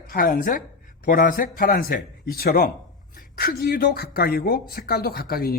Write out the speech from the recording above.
하얀색, 보라색, 파란색 이처럼 크기도 각각이고 색깔도 각각인.